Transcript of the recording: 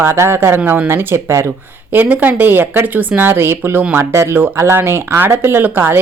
బాధాకరంగా ఉందని చెప్పారు. ఎందుకంటే ఎక్కడ చూసినా రేపులు, మర్డర్లు, అలానే ఆడపిల్లలు.